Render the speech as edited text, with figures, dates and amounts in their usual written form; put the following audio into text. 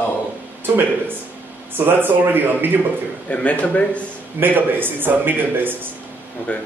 Oh. 2 megabase. So that's already a million bacteria. A metabase? Megabase, it's a million bases. Okay.